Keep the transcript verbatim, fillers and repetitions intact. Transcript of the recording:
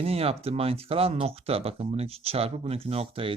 Yaptığı manyetik alan nokta. Bakın bununki çarpı, bununki noktaydı.